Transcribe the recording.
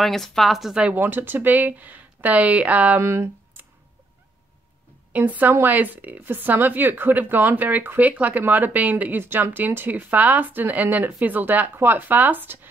As fast as they want it to be. They, in some ways, for some of you, it could have gone very quick. Like it might have been that you've jumped in too fast and then it fizzled out quite fast.